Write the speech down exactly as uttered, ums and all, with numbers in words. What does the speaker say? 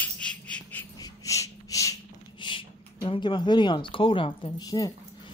Shh, shh, shh, shh, shh. Let me get my hoodie on. It's cold out there. Shit.